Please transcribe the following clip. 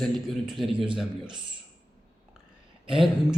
Özellik örüntüleri gözlemliyoruz. Eğer kuyumcu